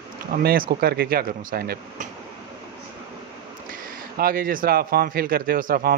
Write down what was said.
अब मैं इसको करके क्या करूँ साइन अप। आगे जिस तरह आप फॉर्म फिल करते हो उस तरह फॉर्म।